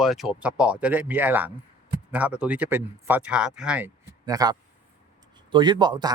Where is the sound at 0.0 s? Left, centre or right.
Centre.